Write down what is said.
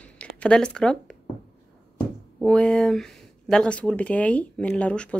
فده ال scrub، وده الغسول بتاعي من لاروش.